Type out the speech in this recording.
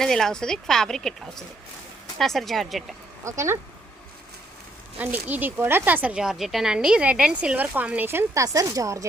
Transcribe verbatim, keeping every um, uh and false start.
అనేది ఇలా వస్తుంది, ఫ్యాబ్రిక్ ఇట్లా వస్తుంది, టసర్ జార్జెట్, ఓకేనా అండి? ఇది కూడా టసర్ జార్జెట్ అండి. Red and silver combination, tussar georgette.